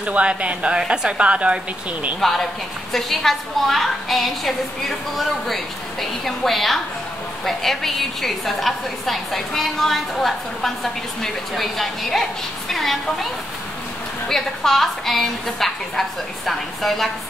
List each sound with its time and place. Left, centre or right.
0.0 s speech: centre
2.1 s a woman's voice: centre
14.3 s a woman's voice: centre